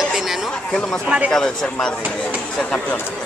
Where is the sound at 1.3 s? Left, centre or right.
Centre.